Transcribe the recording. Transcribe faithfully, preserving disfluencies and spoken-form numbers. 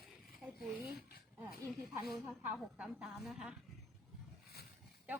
ใช้ปุ๋ยเอ่ออินทรีย์พันธุ์มูลค้างคาวหกสามสามนะคะ เจ้า